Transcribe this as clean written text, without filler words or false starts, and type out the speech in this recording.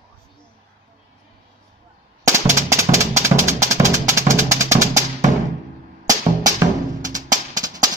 (no speech)